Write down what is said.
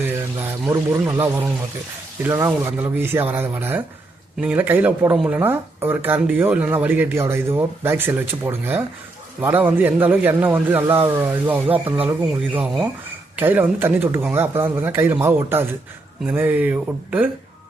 அந்த மொறு மொறுன்னு நல்லா வரும் உங்களுக்கு. இல்லைன்னா உங்களுக்கு அந்தளவுக்கு ஈஸியாக வராது வடை. நீங்கள் கையில் போட முடியலன்னா ஒரு கரண்டியோ இல்லைன்னா வடிகட்டியோட இதுவோ பேக் சைடில் வச்சு போடுங்க. வடை வந்து எந்த அளவுக்கு எண்ணெய் வந்து நல்லா இதுவாகுதோ அப்போ அந்த அளவுக்கு உங்களுக்கு இதுவாகும். கையில் வந்து தண்ணி தொட்டுக்கோங்க. அப்போ தான் வந்து பார்த்தீங்கன்னா கையில் மாவு ஒட்டாது. இந்தமாரி விட்டு.